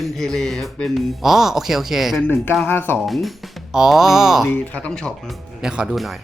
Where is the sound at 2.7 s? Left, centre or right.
Left.